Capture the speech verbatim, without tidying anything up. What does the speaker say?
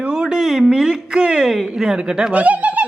Beauty milk. ഇത് ഞാൻ എടുക്കട്ടെ, ബാക്കി.